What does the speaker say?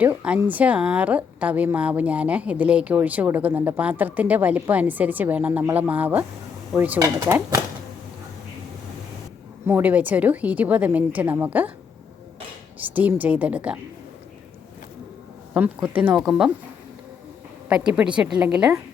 ഒരു 5-6 തവി മാവ് ഞാൻ ഇതിലേക്ക് ഒഴിച്ചു കൊടുക്കുന്നുണ്ട്. പാത്രത്തിന്റെ വലിപ്പം അനുസരിച്ച് വേണം നമ്മൾ മാവ് ഒഴിച്ചു കൊടുക്കാൻ. മൂടി വെച്ചൊരു 20 മിനിറ്റ് നമുക്ക് സ്റ്റീം ചെയ്തെടുക്കാം. അപ്പം കുത്തി നോക്കുമ്പം പറ്റി പിടിച്ചിട്ടില്ലെങ്കിൽ.